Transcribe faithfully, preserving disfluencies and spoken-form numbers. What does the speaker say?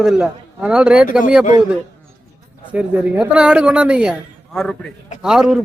இல்லை, அதனால ரேட்டு கம்மியாக போகுது. சரி சரிங்க. எத்தனை ஆடு கொண்டாந்தீங்க? ஆறு ரூபாய். ஆறு.